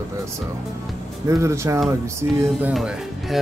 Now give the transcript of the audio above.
That. So, new to the channel, if you see anything like